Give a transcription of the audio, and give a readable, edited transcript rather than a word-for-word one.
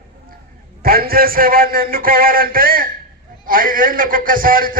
పనిచేసే వాడిని ఎన్నుకోవాలంటే 5 ఏళ్లకు ఒక్కసారి.